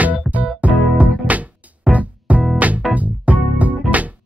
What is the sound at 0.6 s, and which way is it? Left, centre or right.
Music, right.